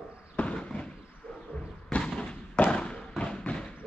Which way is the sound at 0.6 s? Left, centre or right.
Centre.